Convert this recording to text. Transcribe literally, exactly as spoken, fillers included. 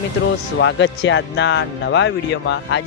મિત્રો, સ્વાગત છે આજના નવા વિડીયોમાં. આજે.